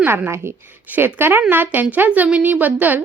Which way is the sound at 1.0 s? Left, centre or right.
Right.